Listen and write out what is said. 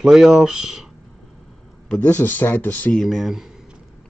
Playoffs. But this is sad to see, man.